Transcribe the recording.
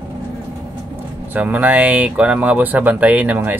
So munay kuan ang mga boss, bantayin ng mga.